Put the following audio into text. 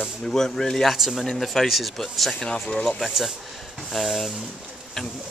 We weren't really at them and in the faces, but second half we were a lot better. And